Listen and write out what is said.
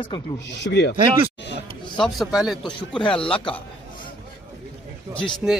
Conclude. शुक्रिया, thank you. सबसे पहले तो शुक्र है अल्लाह का जिसने।